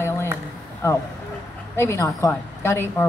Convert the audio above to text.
Violin. Oh, maybe not quite. Got 8 more.